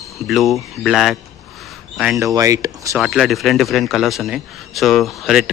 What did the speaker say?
Blue, black and white. So అట్లా different different colours ఉన్నాయి. So red.